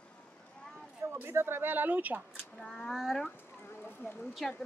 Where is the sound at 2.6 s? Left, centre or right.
Centre.